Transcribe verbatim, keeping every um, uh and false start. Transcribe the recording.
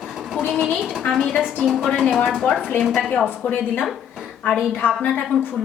কুড়ি মিনিট আমি এটা স্টিম করে নেওয়ার পর ফ্লেমটাকে অফ করে দিলাম, আর এই ঢাকনাটা এখন খুলব।